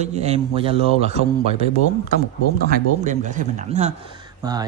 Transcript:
Với em qua Zalo là 0774 814 824 để em gửi thêm hình ảnh ha. Và.